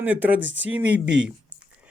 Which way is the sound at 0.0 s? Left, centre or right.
Centre.